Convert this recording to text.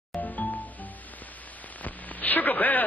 Sugar Bear.